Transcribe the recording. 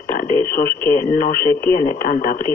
De esos que no se tiene tanta prisa.